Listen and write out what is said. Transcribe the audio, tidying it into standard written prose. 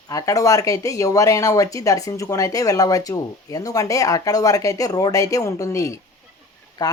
అక్కడ వరకైతే ఎవరైనా వచ్చి దర్శించుకొని అయితే వెళ్ళవచ్చు. ఎందుకంటే అక్కడ వరకు అయితే రోడ్ అయితే ఉంటుంది.